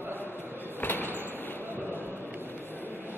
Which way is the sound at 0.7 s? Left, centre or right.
Left.